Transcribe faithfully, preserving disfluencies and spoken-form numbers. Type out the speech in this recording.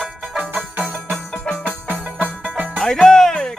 আইরে।